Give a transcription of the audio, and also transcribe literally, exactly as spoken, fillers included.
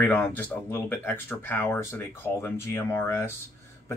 On just a little bit extra power, so they call them G M R S. But